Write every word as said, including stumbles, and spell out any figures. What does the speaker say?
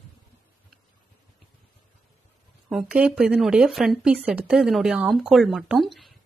Okay, இப்போ இதனுடைய front piece எடுத்து இதனுடைய ஆம்கோல் மட்டும்.